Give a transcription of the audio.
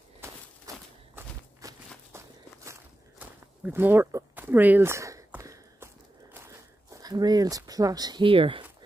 With more rails, a railed plot here.